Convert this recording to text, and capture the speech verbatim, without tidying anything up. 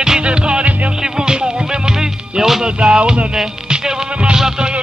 D J Party, M C Rutherford, remember me? Yeah, what's up, dog? What's up, man? Yeah, remember I rapped on your